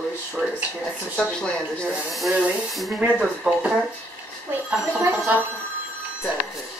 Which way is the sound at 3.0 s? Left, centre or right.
Centre.